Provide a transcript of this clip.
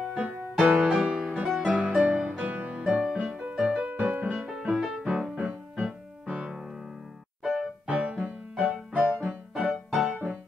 (no speech)